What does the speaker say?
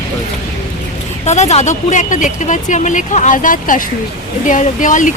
দাদা, যাদবপুরে একটা দেখতে পাচ্ছি আমরা লেখা আজাদ কাশ্মীর, দেওয়াল।